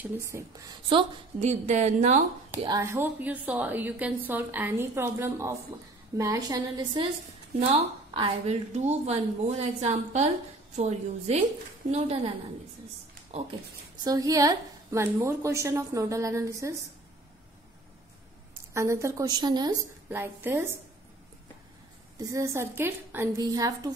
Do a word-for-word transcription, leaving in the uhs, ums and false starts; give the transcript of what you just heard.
Is same. So the, the now I hope you saw you can solve any problem of mesh analysis. Now I will do one more example for using nodal analysis. Okay, so here one more question of nodal analysis. Another question is like this. This is a circuit and we have to